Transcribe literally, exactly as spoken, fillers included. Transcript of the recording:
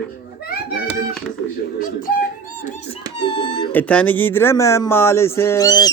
Eteğini giydiremem maalesef.